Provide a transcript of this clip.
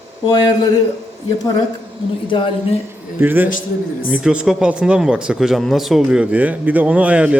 O ayarları yaparak bunu idealine Bir de ulaştırabiliriz. Mikroskop altında mı baksak hocam nasıl oluyor diye. Bir de onu ayarlayalım.